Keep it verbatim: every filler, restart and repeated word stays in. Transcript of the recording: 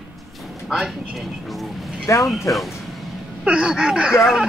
I can change the rules. Down tilt. Down.